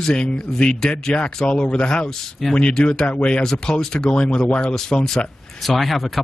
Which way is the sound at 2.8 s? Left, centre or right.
Centre.